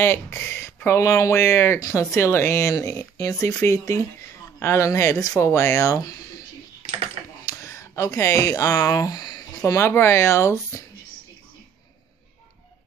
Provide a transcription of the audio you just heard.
Pro Longwear Concealer in NC50. I done had this for a while. Okay, for my brows,